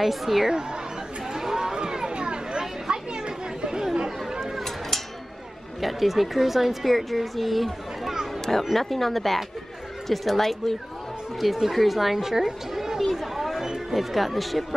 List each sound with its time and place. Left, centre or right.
0.0 s a woman's voice: centre
1.3 s chatter: centre
5.8 s a woman's voice: centre
11.3 s a woman's voice: centre
13.0 s chatter: centre